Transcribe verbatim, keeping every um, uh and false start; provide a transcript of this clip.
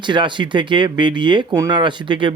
রাশি থেকে বেরিয়ে কন্যা রাশি থেকে।